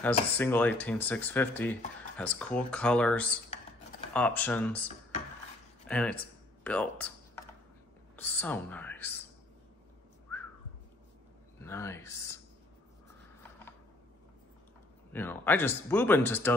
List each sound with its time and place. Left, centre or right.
0.4 s speech: centre
5.9 s speech: centre
8.2 s speech: centre
11.6 s speech: centre
15.1 s speech: centre